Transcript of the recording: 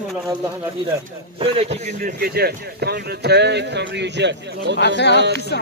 Olan Allah'ın adıyla söyle ki gündüz gece Tanrı tek, Tanrı yüce. O.